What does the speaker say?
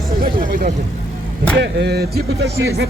Słuchajcie, moi drodzy. Dwie butelki.